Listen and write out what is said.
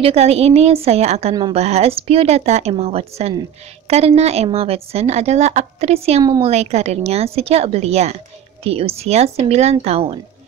Video kali ini saya akan membahas biodata Emma Watson. Karena Emma Watson adalah aktris yang memulai karirnya sejak belia di usia 9 tahun.